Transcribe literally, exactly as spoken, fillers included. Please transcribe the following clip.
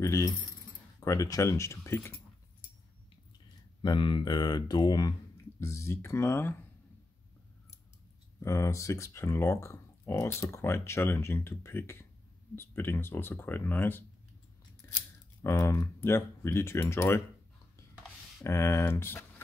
Really quite a challenge to pick. Then the Dome Sigma, uh, six pin lock, also quite challenging to pick. Spitting is also quite nice. Um, yeah, really to enjoy. And